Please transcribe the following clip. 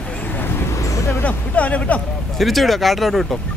വിട്ടോ വിട്ടോ വിട്ടോ അവനെ വിട്ടോ. തിരിച്ചു വിട്ടോ, കാട്ടിലോട്ട് വിട്ടോ.